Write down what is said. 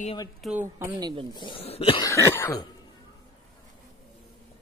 ये मिट्टू हम नहीं बनते।